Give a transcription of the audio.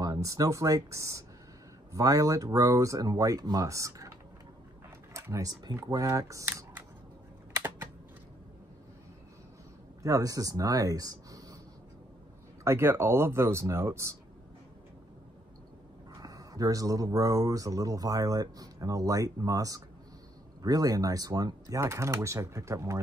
Snowflakes, violet, rose, and white musk. Nice pink wax. Yeah, this is nice. I get all of those notes. There's a little rose, a little violet, and a light musk. Really a nice one. Yeah, I kind of wish I'd picked up more.